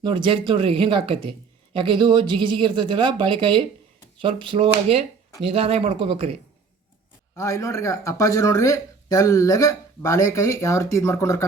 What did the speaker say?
ನೋಡಿ, ಜರಿತು ನೋಡ್ರಿ, ಹಿಂಗೆ ಆಕತಿ. ಯಾಕೆ ಇದು ಜಿಗಿ ಜಿಗಿ ಇರ್ತೈತಿಲ್ಲ ಬಾಳೆಕಾಯಿ, ಸ್ವಲ್ಪ ಸ್ಲೋ ಆಗಿ ನಿಧಾನಾಗಿ ಮಾಡ್ಕೋಬೇಕ್ರಿ. ಇಲ್ಲಿ ನೋಡ್ರಿ, ಈಗ ಅಪ್ಪಾಜಿ ನೋಡ್ರಿ, ತೆಳ್ಳಗೆ ಬಾಳೆಕಾಯಿ ಯಾವ ರೀತಿ ಇದು ಮಾಡ್ಕೊಂಡ್ರ.